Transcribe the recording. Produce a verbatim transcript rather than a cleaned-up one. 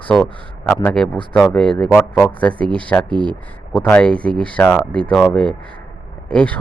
আপনাকে বুঝতে হবে যে গটপক্সের চিকিৎসা কী, কোথায় এই চিকিৎসা দিতে হবে, এই।